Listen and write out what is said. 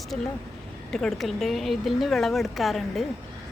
എല്ലാം ഇട്ട് കൊടുക്കലുണ്ട്. ഇതിൽ നിന്ന് വിളവെടുക്കാറുണ്ട്.